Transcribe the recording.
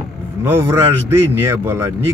Но вражды не было.